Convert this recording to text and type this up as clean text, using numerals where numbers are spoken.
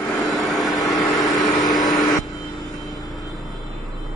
(no speech)